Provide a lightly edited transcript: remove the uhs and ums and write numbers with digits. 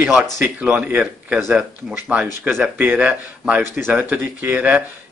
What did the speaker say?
Viharciklon érkezett most május közepére, május 15-ére.